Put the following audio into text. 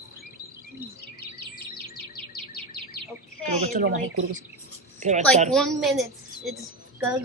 Okay, Creo que esto es lo más oscuro que va a estar. Like 1 minute, it's gonna.